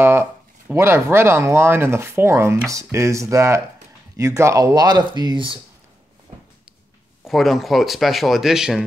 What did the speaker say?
What I've read online in the forums is that you got a lot of these quote-unquote special editions.